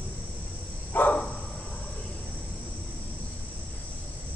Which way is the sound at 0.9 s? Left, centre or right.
Left.